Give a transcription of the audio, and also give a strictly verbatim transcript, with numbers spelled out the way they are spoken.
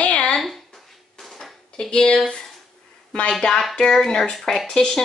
And to give my doctor, nurse practitioner,